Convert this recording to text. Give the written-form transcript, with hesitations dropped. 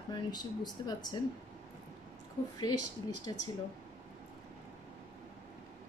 আপনারা নিশ্চয়ই বুঝতে পারছেন, খুব ফ্রেশ ইলিশটা ছিল।